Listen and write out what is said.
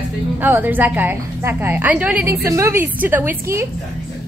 Oh, there's that guy. That guy. I'm donating some movies to the Whiskey.